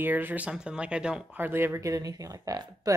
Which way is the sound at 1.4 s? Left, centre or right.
Right.